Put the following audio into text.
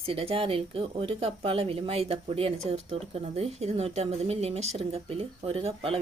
മിക്സിയുടെ ജാറിലേക്ക് 1 കപ്പ് അളവിൽ മൈദപ്പൊടിയാണ് ചേർത്ത് കൊടുക്കുന്നത്. 250 മില്ലി മെഷറിംഗ് കപ്പിൽ 1 കപ്പ് അളവിൽ.